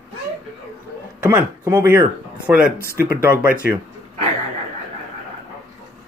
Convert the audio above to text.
Come on, come over here before that stupid dog bites you.